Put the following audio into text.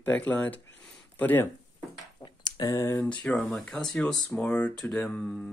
Backlight. But yeah, and here are my Casios, more to them